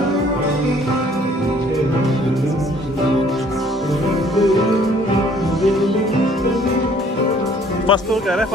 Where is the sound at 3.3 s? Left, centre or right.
Centre.